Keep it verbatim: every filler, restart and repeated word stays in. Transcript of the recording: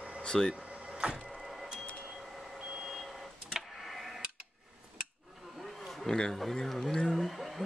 Sleep. Look at it, look at it, look at it.